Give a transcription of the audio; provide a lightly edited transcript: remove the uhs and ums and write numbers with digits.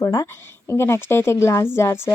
కూడా. ఇంకా నెక్స్ట్ అయితే గ్లాస్ జార్స్.